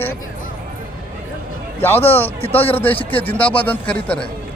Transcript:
ಯಾವುದೋ ಕಿತ್ತೋಗಿರೋ ದೇಶಕ್ಕೆ ಜಿಂದಾಬಾದ್ ಅಂತ ಕರೀತಾರೆ.